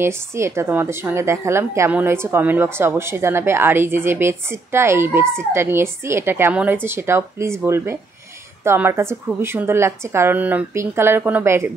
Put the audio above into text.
এসেছি, এটা তোমাদের সঙ্গে দেখালাম। কেমন হয়েছে কমেন্ট বক্সে অবশ্যই জানাবে। আর এই যে বেডশিটটা, এই বেডশিটটা নিয়ে এসেছি, এটা কেমন হয়েছে সেটাও প্লিজ বলবে। তো আমার কাছে খুবই সুন্দর লাগছে, কারণ পিঙ্ক কালারের কোনো